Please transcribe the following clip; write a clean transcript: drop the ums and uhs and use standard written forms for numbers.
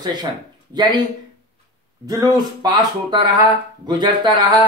यानी जुलूस पास होता रहा, गुजरता रहा।